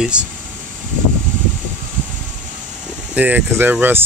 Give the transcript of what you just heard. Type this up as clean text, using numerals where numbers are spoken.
Yeah, because that rust.